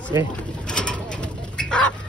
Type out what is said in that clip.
Eh.